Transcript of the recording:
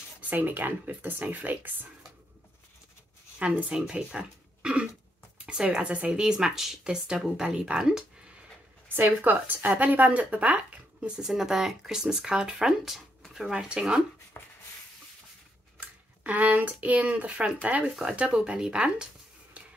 Same again with the snowflakes and the same paper. So as I say, these match this double belly band. So we've got a belly band at the back. This is another Christmas card front for writing on. And in the front there, we've got a double belly band.